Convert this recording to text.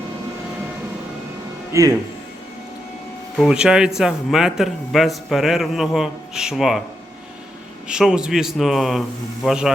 І виходить метр безперервного шва. Шов, звісно, бажає.